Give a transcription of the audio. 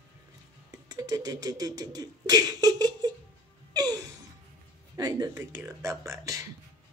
Ay, no te quiero tapar.